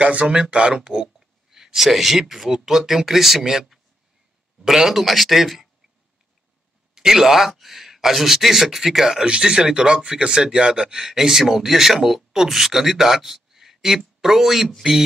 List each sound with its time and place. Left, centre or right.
0.0 s speech: right
1.0 s speech: centre
7.0 s speech: centre
9.2 s speech: centre